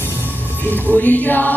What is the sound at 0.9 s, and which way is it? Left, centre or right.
Music, left.